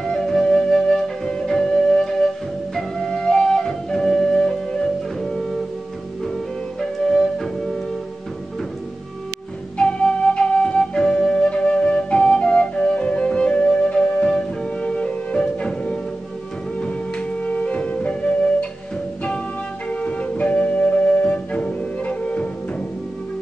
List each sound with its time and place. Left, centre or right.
0.0 s flute: centre
9.8 s flute: centre
16.8 s music: left
19.9 s music: left